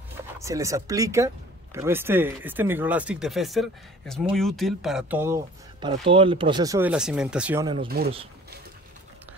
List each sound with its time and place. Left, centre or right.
0.4 s speech: centre
7.6 s speech: centre